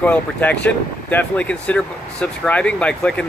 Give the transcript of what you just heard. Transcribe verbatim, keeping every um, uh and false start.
Oil protection, definitely consider subscribing by clicking